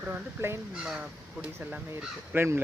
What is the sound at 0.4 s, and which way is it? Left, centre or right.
Speech, right.